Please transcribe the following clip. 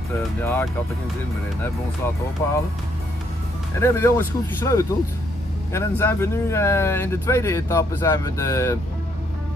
Ja, ik had er geen zin meer in. Hebben we ons laten ophalen. En hebben de jongens goed gesleuteld. En dan zijn we nu in de tweede etappe zijn we de.